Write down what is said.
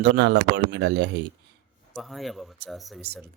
आंदोलनाला बळ मिळाले आहे. पहा याबाबतचा सविस्तर.